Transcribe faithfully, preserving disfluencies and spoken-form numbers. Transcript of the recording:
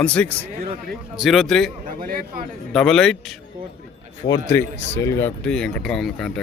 One six zero three double eight four three. Sale కాబట్టి Venkatraman contact.